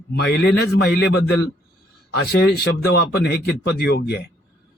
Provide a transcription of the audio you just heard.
महिलेनेच महिलेबद्दल असे शब्द वापरणे हे कितपत योग्य आहे?